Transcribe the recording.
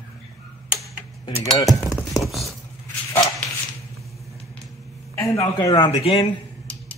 There we go. Oops. And I'll go around again.